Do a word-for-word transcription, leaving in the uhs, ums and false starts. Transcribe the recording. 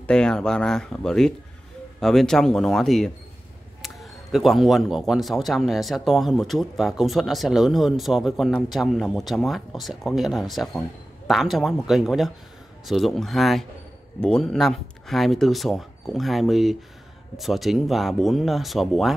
Para Bridge. Và bên trong của nó thì cái quả nguồn của con sáu trăm này sẽ to hơn một chút và công suất nó sẽ lớn hơn so với con năm trăm là một trăm oát, nó sẽ có nghĩa là sẽ khoảng tám trăm oát một kênh các bác nhé. Sử dụng hai, bốn, năm, hai mươi tư sò, cũng hai mươi sò chính và bốn sò bù áp.